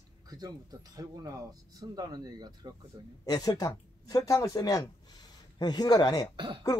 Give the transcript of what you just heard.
그 전부터 달고나 쓴다는 얘기가 들었거든요. 예, 설탕. 설탕을 쓰면 흰가루 안 해요. 그리고.